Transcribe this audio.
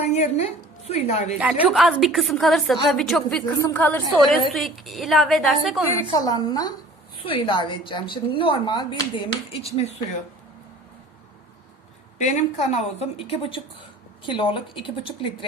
Yerine su ilave edeceğim. Yani çok az bir kısım kalırsa tabii, çok bir kısım kalırsa oraya su ilave edersek olmaz. Geri kalanına su ilave edeceğim. Şimdi normal bildiğimiz içme suyu. Benim kavanozum 2,5 kiloluk, 2,5 litre.